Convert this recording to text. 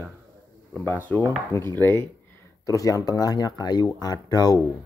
Lempasung, bengkirai, terus yang tengahnya kayu adau.